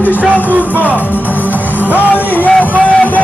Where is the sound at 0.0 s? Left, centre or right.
Left.